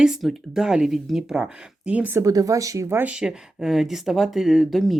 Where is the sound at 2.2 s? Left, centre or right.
Right.